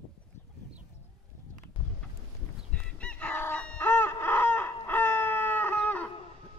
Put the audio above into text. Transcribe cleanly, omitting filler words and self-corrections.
(no speech)